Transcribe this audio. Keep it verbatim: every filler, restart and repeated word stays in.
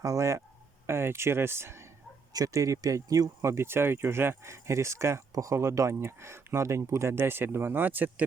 Але е, через чотири-п'ять днів обіцяють уже різке похолодання. На день буде десять-дванадцять.